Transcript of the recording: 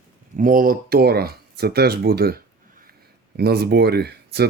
Молот Тора. Це теж буде на зборі. Це